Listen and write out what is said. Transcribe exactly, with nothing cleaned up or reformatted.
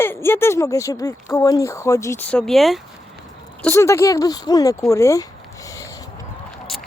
Ja też mogę sobie koło nich chodzić sobie. To są takie jakby wspólne kury.